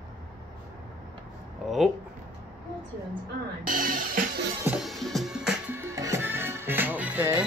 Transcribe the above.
Oh. Turns on. Okay.